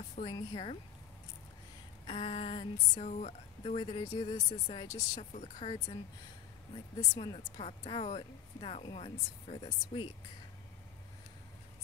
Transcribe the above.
Shuffling here. And so the way that I do this is that I just shuffle the cards, and like this one that's popped out, that one's for this week.